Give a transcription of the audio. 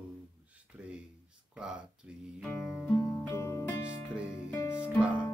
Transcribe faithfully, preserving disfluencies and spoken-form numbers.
Dois, três, quatro e um, dois, três, quatro.